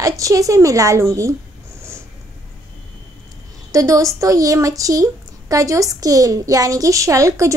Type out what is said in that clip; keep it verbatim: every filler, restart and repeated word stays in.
अच्छे से मिला लूँगी। तो दोस्तों ये मच्छी का जो स्केल यानी कि शल्क जो।